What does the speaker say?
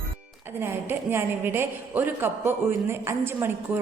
അതിനായിട്ട് ഞാനിവിടെ ഒരു കപ്പ് ഉഴുന്ന് 5 മണിക്കൂർ.